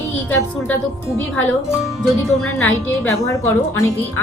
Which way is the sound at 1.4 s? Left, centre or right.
Centre.